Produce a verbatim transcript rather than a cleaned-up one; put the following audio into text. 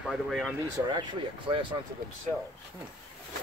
By the way, on these are actually a class unto themselves. Hmm.